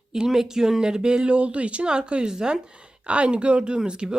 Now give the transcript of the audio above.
İlmek yönleri belli olduğu için arka yüzden aynı gördüğümüz gibi.